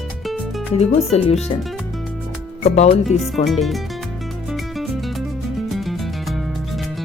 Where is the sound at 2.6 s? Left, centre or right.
Left.